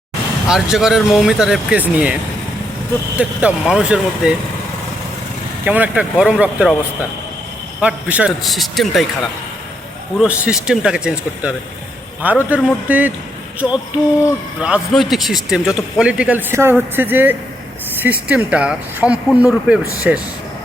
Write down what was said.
আরজিকরের Moumita rape case নিয়ে প্রত্যেকটা মানুষের মধ্যে কেমন একটা গরম রক্তের অবস্থা। বাট বিষয় সিস্টেমটাই খারাপ, পুরো সিস্টেমটাকে চেঞ্জ করতে হবে। ভারতের মধ্যে যত রাজনৈতিক সিস্টেম, যত পলিটিক্যাল বিষয় হচ্ছে যে সিস্টেমটা সম্পূর্ণরূপে শেষ।